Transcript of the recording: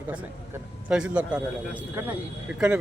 తహసీల్దార్ కార్యాలయం ఇక్కడనే.